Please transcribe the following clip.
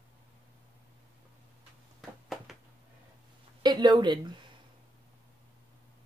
It loaded.